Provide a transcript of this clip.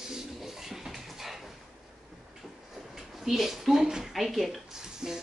Tire, tú, ahí quieto. Venga.